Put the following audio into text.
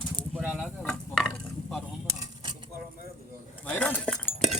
ઉબરા લાગે લગભગ, ઉફારો સંભળાવો. માર્યો ને?